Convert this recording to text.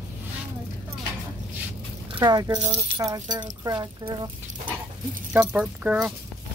Cry girl, cry girl, cry girl. Got burp girl.